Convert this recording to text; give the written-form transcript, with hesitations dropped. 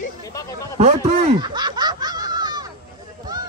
4-3.